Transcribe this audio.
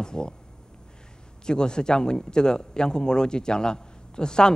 佛。结果释迦牟尼这个央掘魔罗就讲了，说沙。